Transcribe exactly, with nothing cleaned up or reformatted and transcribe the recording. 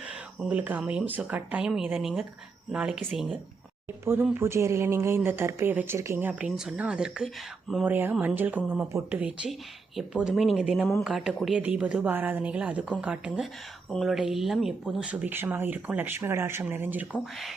உங்களுக்கு அமையும். ஸோ கட்டாயம் இதை நீங்கள் நாளைக்கு செய்யுங்க. எப்போதும் பூஜை அறையில் நீங்கள் இந்த தர்ப்பையை வச்சுருக்கீங்க அப்படின்னு சொன்னால் அதற்கு முறையாக மஞ்சள் குங்குமம் பொட்டு வச்சு எப்போதுமே நீங்கள் தினமும் காட்டக்கூடிய தீபதூப ஆராதனைகளை அதுக்கும் காட்டுங்க. உங்களோட இல்லம் எப்போதும் சுபிக்ஷமாக இருக்கும், லக்ஷ்மி கடாட்சம் நிறைஞ்சிருக்கும்.